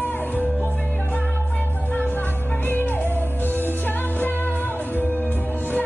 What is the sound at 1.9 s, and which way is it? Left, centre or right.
Music, left.